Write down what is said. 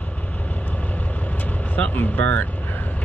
Something burnt.